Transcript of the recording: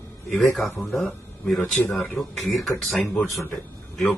ఇవే కాకుండా మీరు వచ్చే దారిలో clear cut sign boards ఉంటాయి. గ్లోబ్.